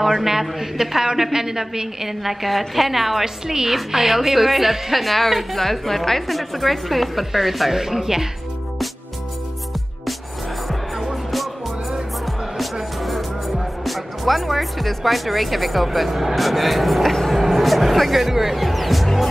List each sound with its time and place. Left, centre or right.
0.2 s a woman's voice: centre
7.7 s a woman's voice: centre
13.8 s a woman's voice: centre
17.3 s music: centre